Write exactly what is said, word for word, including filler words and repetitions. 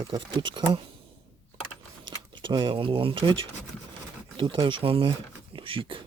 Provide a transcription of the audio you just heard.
Taka wtyczka. Trzeba ją odłączyć. I tutaj już mamy luzik.